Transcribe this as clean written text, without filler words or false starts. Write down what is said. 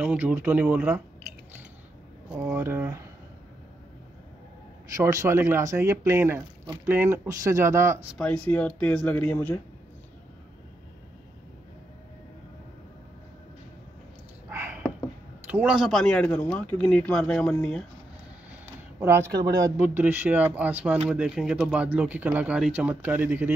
हूँ, झूठ तो नहीं बोल रहा। और शॉर्ट्स वाले ग्लास है, ये प्लेन है और प्लेन उससे ज़्यादा स्पाइसी और तेज़ लग रही है मुझे। थोड़ा सा पानी ऐड करूँगा क्योंकि नीट मारने का मन नहीं है। और आजकल बड़े अद्भुत दृश्य आप आसमान में देखेंगे तो बादलों की कलाकारी चमत्कारी दिख रही है।